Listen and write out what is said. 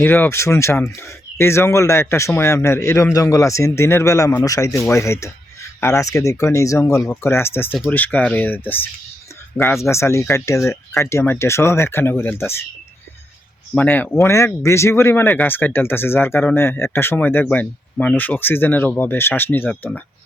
নীরব শুনশান এই জঙ্গলটা একটা সময় আপনার এরম জঙ্গল আছে, দিনের বেলা মানুষ আইতে ভয় পাইতো। আর আজকে দেখুন এই জঙ্গল করে আস্তে আস্তে পরিষ্কার হয়ে যাইতেছে। গাছ গাছালি কাটিয়া কাটিয়া মাটিয়া সব একখানে করে ফেলতেছে। মানে অনেক বেশি পরিমাণে গাছ কাটতে, যার কারণে একটা সময় দেখবেন মানুষ অক্সিজেনের অভাবে শ্বাস নিতে পারতো না।